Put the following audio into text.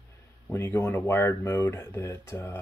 When you go into wired mode, that